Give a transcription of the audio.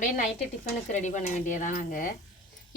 அப்படியே நைட்டு டிஃபனுக்கு ரெடி பண்ண வேண்டியதான் நாங்கள்.